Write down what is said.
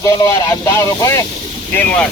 दोन वार आणि 10 रुपये तीन वार.